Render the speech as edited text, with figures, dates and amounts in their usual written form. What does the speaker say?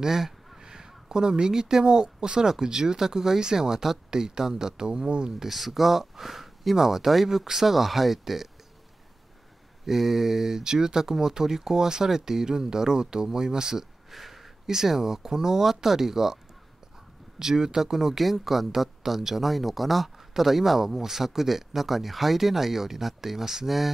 ね。この右手もおそらく住宅が以前は建っていたんだと思うんですが、今はだいぶ草が生えて、住宅も取り壊されているんだろうと思います。以前はこの辺りが住宅の玄関だったんじゃないのかな。ただ今はもう柵で中に入れないようになっていますね。